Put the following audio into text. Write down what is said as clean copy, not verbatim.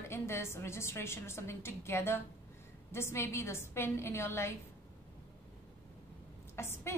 In this registration or something together. This may be the spin in your life. A spin.